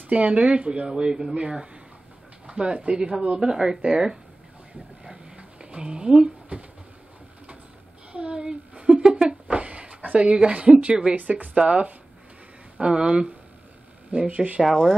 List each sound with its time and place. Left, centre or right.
0.1 s speech: right; by 4.2 s centre
5.0 s a sound: right
8.1 s a sound: right
10.1 s speech: right
11.1 s speech: right
11.5 s speech: right
14.1 s speech: right
14.6 s speech: centre